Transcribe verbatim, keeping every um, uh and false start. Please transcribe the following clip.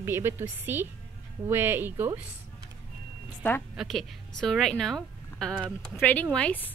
Be able to see where it goes. Start. Okay, so right now, um, threading wise,